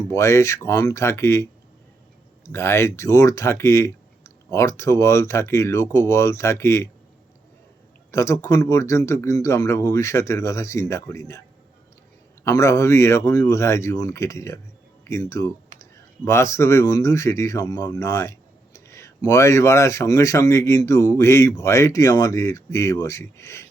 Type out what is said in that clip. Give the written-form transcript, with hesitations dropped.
বয়স কম থাকে, গায়ে জোর থাকে, অর্থবল থাকে, লোকবল থাকে, ততক্ষণ পর্যন্ত কিন্তু আমরা ভবিষ্যতের কথা চিন্তা করি না। আমরা ভাবি এরকমই বোধহয় জীবন কেটে যাবে, কিন্তু বাস্তবে বন্ধু সেটি সম্ভব নয়। বয়স বাড়ার সঙ্গে সঙ্গে কিন্তু এই ভয়টি আমাদের পেয়ে বসে।